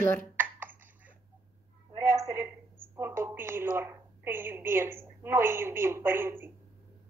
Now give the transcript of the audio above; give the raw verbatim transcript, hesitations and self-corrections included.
Vreau să le spun copiilor că îi iubesc. Noi îi iubim, părinții.